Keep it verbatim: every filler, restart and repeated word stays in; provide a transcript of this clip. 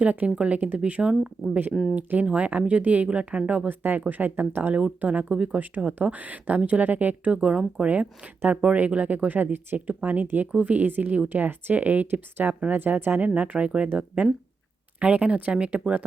চুলা ক্লিন করলে কিন্তু ভীষণ ক্লিন হয়। আমি যদি এইগুলো ঠান্ডা অবস্থায় গোসাইতাম তাহলে উঠতো না, খুবই কষ্ট হতো। তো আমি চুলাটাকে একটু গরম করে তারপর এগুলাকে গোসা দিচ্ছি একটু পানি দিয়ে, খুবই ইজিলি উঠে আসছে। এই টিপসটা আপনারা যারা জানেন না ট্রাই করে দেখবেন। আর এখানে হচ্ছে আমি একটা পুরাতন।